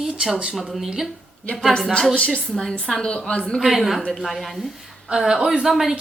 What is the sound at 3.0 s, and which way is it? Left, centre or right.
Speech, left.